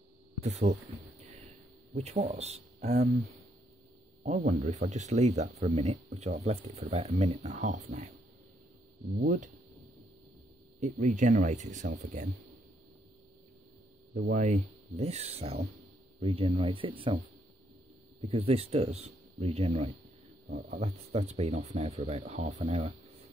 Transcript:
The thought, which was, I wonder if I just leave that for a minute, which I've left it for about a minute and a half now, would it regenerate itself again the way this cell regenerates itself? Because this does regenerate. That's been off now for about half an hour.